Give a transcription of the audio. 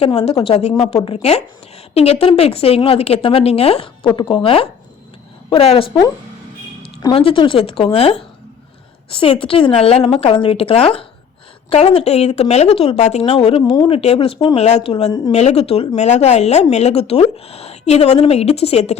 வந்து கொஞ்சம் அதிகமாக போட்டிருக்கேன். நீங்கள் எத்தனை பேருக்கு செய்வீங்களோ அதுக்கு ஏற்ற மாதிரி நீங்கள் போட்டுக்கோங்க. ஒரு அரை ஸ்பூன் மஞ்சத்தூள் சேர்த்துக்கோங்க. சேர்த்துட்டு இது நல்லா நம்ம கலந்து விட்டுக்கலாம். கலந்துட்டு இதுக்கு மிளகுத்தூள் பார்த்திங்கன்னா ஒரு 3 டேபிள் ஸ்பூன் மிளகாத்தூள் வந்து மிளகுத்தூள், மிளகாய் இல்லை மிளகுத்தூள், இதை வந்து நம்ம இடித்து சேர்த்துக்கலாம்.